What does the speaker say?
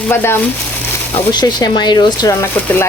বাদাম। অবশ্যই সেমাই রোস্ট রান্না করতে।